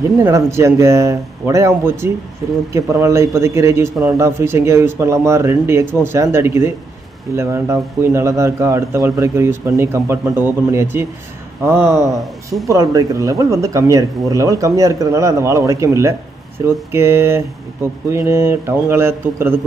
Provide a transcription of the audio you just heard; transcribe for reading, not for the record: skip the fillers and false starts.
என்ன நடந்துச்சு அங்கே? உடையாமல் போச்சு. சரி ஓகே பரவாயில்ல, இப்போதைக்கு ரேஜ் யூஸ் பண்ண வேண்டாம். ஃப்ரீஸ் எங்கேயா யூஸ் பண்ணலாமா? ரெண்டு எக்ஸ்போம் சேர்ந்து அடிக்குது. இல்லை வேண்டாம், குயின் நல்லா தான் இருக்கா. அடுத்த வால் பிரேக்கர் யூஸ் பண்ணி கம்பார்ட்மெண்ட்டை ஓப்பன் பண்ணியாச்சு. சூப்பர் வால் பிரேக்கர் லெவல் வந்து கம்மியாக இருக்குது. ஒரு லெவல் கம்மியாக இருக்கிறதுனால அந்த வாழை உடைக்க முடியல. சரி ஓகே, இப்போ குயினு டவுன்களை தூக்குறதுக்கு.